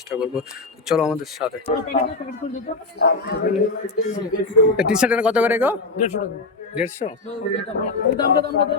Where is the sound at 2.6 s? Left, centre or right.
Left.